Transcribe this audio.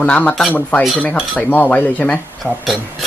น้ำมาตั้งบนไฟใช่ไหมครับ ใส่หม้อไว้เลยใช่ไหม ครับผม